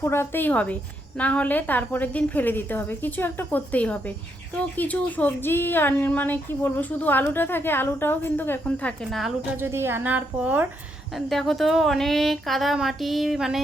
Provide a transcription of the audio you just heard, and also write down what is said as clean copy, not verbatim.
ফোড়াতেই হবে, না হলে তারপরের দিন ফেলে দিতে হবে, কিছু একটা করতেই হবে। তো কিছু সবজি মানে কি বলবো, শুধু আলুটা থাকে, আলুটাও কিন্তু এখন থাকে না। আলুটা যদি আনার পর দেখো তো অনেক কাদা মাটি, মানে।